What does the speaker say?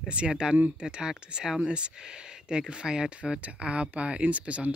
es ja dann der Tag des Herrn ist, der gefeiert wird, aber insbesondere.